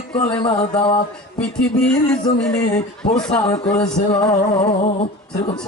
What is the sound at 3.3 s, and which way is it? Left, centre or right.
Speech, centre.